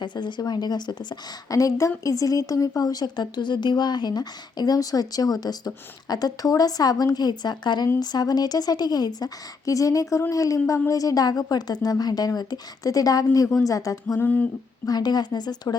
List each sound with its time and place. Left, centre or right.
0.0 s speech: left
1.5 s a woman's voice: left
14.2 s a sound: left
14.8 s speech: left